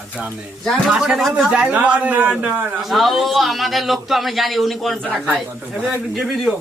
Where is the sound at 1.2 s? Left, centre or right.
Centre.